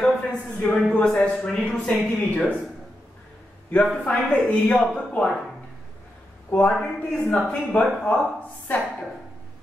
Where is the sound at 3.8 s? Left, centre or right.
Centre.